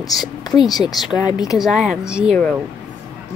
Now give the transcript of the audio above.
Please subscribe because I have zero.